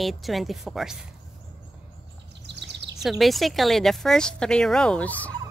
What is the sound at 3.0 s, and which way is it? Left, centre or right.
A woman's voice, centre.